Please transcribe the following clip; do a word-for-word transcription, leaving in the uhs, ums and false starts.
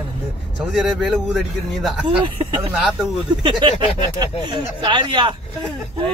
Saudi அரேபியால ஊது அடிக்கிற நீ தான், அது நாத்த ஊது. சாரியா.